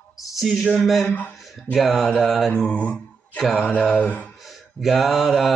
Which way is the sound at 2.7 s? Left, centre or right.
Left.